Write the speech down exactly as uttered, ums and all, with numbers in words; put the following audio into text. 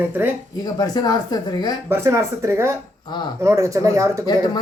ಸ್ನೇಹಿತರೆ. ಈಗ ಬರ್ಸನ್ ಆರಿಸ್ತೈತ್ರಿ ಈಗ. ಬರ್ಸನ್ ಆರ್ಸತ್ರಿ ಈಗ. ಹಾಂ. ನೋಡ್ರಿ, ಚೆನ್ನಾಗಿ ಯಾವ ರೀತಿ. ಎಷ್ಟು.